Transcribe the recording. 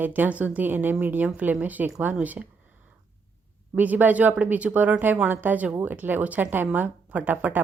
ત્યાં સુધી એને મીડિયમ ફ્લેમે શેકવાનું છે. બીજી બાજુ આપણે બીજું પરોઠા વણતા જવું, એટલે ઓછા ટાઈમમાં ફટાફટ.